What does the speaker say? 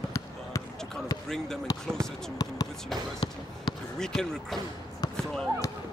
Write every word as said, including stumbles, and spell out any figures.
um, to kind of bring them in closer to Wits University. If we can recruit from